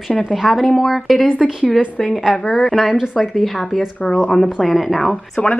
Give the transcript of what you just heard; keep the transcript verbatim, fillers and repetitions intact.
If they have any more. It is the cutest thing ever, and I'm just like the happiest girl on the planet now. So one of